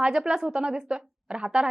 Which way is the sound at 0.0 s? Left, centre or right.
Centre.